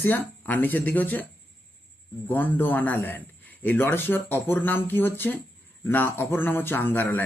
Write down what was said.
আর নিচের দিকে হচ্ছে গন্ডোয়ানা ল্যান্ড। এই লরেশিয়ার অপর নাম কি হচ্ছে না, অপর নাম হচ্ছে আঙ্গারা।